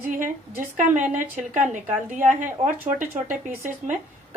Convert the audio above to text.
है, जिसका मैंने छिलका निकाल दिया है और छोटे छोटे पीसेस में।